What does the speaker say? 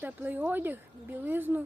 Теплий одяг, білизну.